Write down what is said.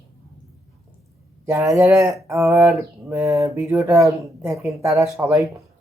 যারা যারা আমার ভিডিওটা দেখেন তারা সবাই।